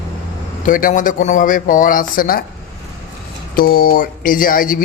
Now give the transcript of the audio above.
তো এটার মধ্যে কোনোভাবে পাওয়ার আসছে না। তো এই যে আইজিবি।